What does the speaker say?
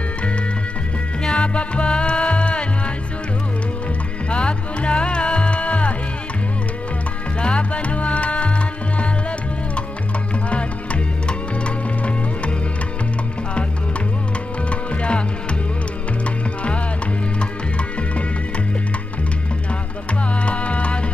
Nya bapa nuan sulu aku nak ibu laban nuan ngalebu hatiku. Aku udah mutus hati nak.